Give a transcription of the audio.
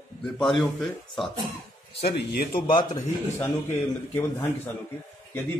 व्यापारियों के साथ। सर, ये तो बात रही किसानों के, केवल धान किसानों की। यदि